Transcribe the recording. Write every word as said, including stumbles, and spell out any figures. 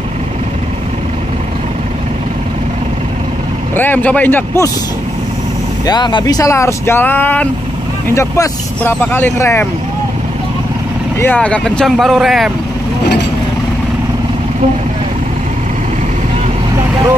Rem coba injak push. Ya nggak bisa lah, harus jalan. Injak push berapa kali ngerem. Iya, agak kencang baru rem.